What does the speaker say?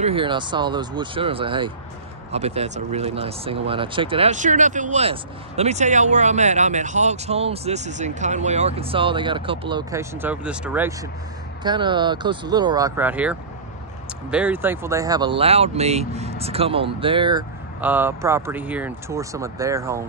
Here and I saw those wood shutters. I was like, hey, I bet that's a really nice single wide. I checked it out. Sure enough, it was. Let me tell y'all where I'm at. I'm at Hawks Homes. This is in Conway, Arkansas. They got a couple locations over this direction, kind of close to Little Rock right here. I'm very thankful they have allowed me to come on their property here and tour some of their homes.